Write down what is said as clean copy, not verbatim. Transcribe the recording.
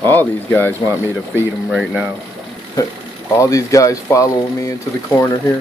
All these guys want me to feed them right now. All these guys following me into the corner here.